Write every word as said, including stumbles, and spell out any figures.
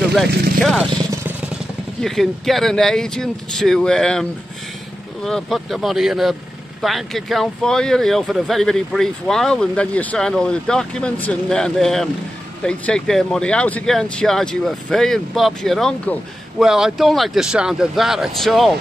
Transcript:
Ready cash. You can get an agent to um, put the money in a bank account for you, you know, for a very, very brief while, and then you sign all the documents, and then um, they take their money out again, charge you a fee, and Bob's your uncle. Well, I don't like the sound of that at all.